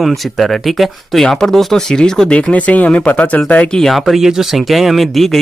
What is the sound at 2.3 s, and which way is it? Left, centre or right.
Speech, left.